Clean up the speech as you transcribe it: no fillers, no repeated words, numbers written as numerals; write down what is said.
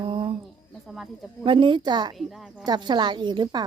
ไม่สามารถที่จะพูด วันนี้จะ เองได้เพราะ จับฉลากอีกหรือเปล่า